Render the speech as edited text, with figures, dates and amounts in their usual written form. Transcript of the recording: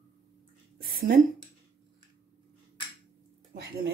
السمن واحد.